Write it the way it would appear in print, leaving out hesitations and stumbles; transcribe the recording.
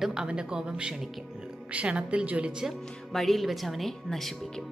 അവന്റെ കോപം ക്ഷണിക്കും, ക്ഷണത്തിൽ ജ്വലിച്ച് വഴിയിൽ വെച്ച് അവനെ നശിപ്പിക്കും.